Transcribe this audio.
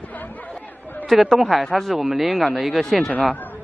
这个东海它是我们连云港的一个县城啊。